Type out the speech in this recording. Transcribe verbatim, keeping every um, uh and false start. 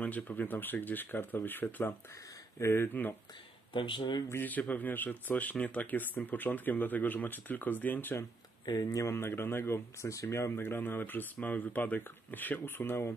Momencie pewnie tam się gdzieś karta wyświetla. No. Także widzicie pewnie, że coś nie tak jest z tym początkiem, dlatego że macie tylko zdjęcie. Nie mam nagranego, w sensie miałem nagrane, ale przez mały wypadek się usunęło.